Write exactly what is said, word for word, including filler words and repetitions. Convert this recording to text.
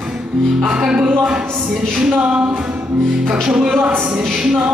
Ах, как было смешно, как же было смешно.